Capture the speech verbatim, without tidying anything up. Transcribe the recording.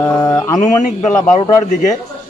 আনুমানিক বেলা বারোটার দিকে।